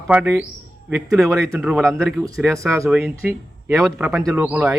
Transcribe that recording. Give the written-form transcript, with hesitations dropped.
కాపాడే వ్యక్తులు ఎవరైతుంటారో వాళ్ళందరికీ శిరసాస వహించి యావత్ ప్రపంచ లోకంలో.